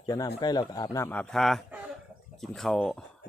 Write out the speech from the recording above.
เกียน้ำใกล้แล้วก็อาบน้ำอาบท่า กินข้าว